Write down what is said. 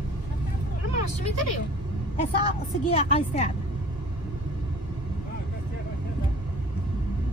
Olha, cemitério. É só seguir a estrada.